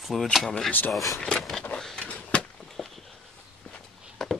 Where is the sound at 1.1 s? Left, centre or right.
Centre.